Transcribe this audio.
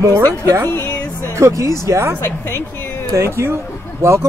More, yeah. Cookies. Cookies, yeah. It was like, thank you. Thank you. Welcome.